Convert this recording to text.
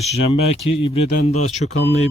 Belki ibreden daha çok anlayabilirsiniz.